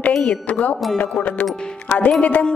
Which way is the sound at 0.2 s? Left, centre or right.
Left.